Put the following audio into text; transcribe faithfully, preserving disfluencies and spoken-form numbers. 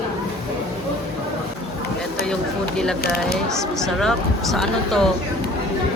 Ito yung food nila, guys. Masarap. Sa ano to?